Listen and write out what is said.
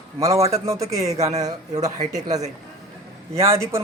मला वाटत नव्हतं की हे गाणं एवढं हायटेकला जाईल. याआधी पण.